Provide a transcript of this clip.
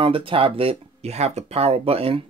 On the tablet, you have the power button.